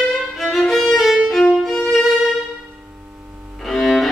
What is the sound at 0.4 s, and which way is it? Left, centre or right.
Violin, centre.